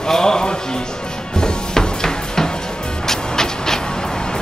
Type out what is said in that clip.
Oh, jeez.